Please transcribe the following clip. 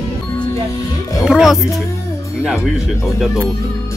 Прост. У меня выше, а у тебя толще.